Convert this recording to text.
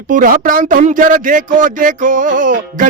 పురా ప్రాంతం జర దేకో దేకో.